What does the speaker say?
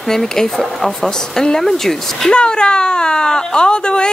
Neem ik even alvast een lemon juice. Laura, all the way.